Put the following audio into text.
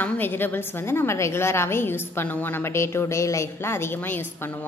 Vegetables வந்து நம்ம ரெகுலராகவே use பண்ணுவோம், நம்ம day to day லைஃப்பில் அதிகமாக யூஸ் பண்ணுவோம்.